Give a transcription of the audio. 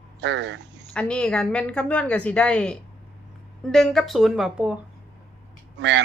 เออ อันนี้กันแม่นคำนวณก็สิได้1กับ0บ่ปู่ แม